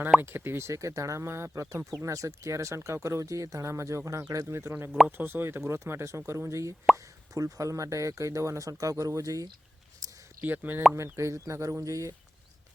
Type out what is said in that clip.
ધાણાની ખેતી વિશે કે ધાણામાં પ્રથમ ફૂગનાશક ક્યારે છંટકાવ કરવો જોઈએ, ધાણામાં જો ઘણા ખેડૂત મિત્રોને ગ્રોથ ઓછો હોય તો ગ્રોથ માટે શું કરવું જોઈએ, ફૂલ ફળ માટે કઈ દવાનો છંટકાવ કરવો જોઈએ, પિયત મેનેજમેન્ટ કઈ રીતના કરવું જોઈએ.